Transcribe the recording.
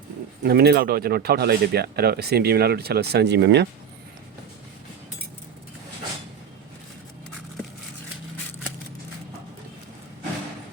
2မိနစ်လောက်တော့ကျွန်တော်ထောက်ထားလိုက်တယ်ဗျ။အဲ့တော့အဆင်ပြေမလားလို့တစ်ချက်တော့စမ်းကြည့်မယ်ဗျ။